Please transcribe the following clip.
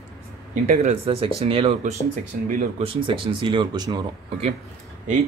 இன்டெகிரல்ஸில் section ஏல ஒரு question, section பியில் ஒரு கொஷின், செக்ஷன் சியில் ஒரு கொஷின் வரும். ஓகே, 8.